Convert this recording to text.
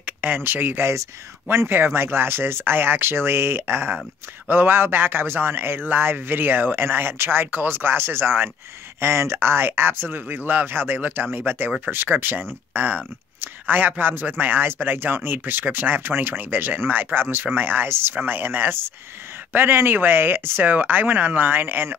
And show you guys one pair of my glasses. I actually, well, a while back I was on a live video and I had tried Kohl's glasses on, and I absolutely loved how they looked on me, but they were prescription. I have problems with my eyes, but I don't need prescription. I have 20/20 vision. My problems from my eyes is from my MS. But anyway, so I went online and